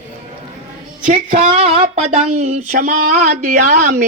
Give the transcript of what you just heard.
Sikkhāpadaṃ samādiyāmi.